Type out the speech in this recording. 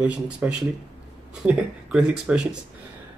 Especially crazy expressions.